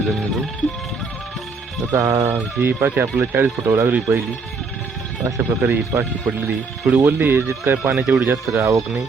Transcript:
जमिनीतून. आता ही पाखी आपल्याला 40 फुटावर लागली पहिली. अशा प्रकारे ही पाखी पडलेली, थोडी ओली आहे, याच्यात काय पाण्याची एवढी जास्त काय आवक नाही.